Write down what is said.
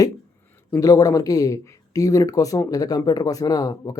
ఇందులో కూడా మనకి టీవీ యూనిట్ కోసం లేదా కంప్యూటర్ కోసమైనా ఒక